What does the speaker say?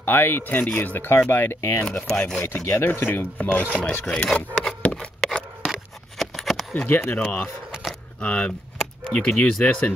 I tend to use the carbide and the 5-way together to do most of my scraping. Just getting it off. You could use this and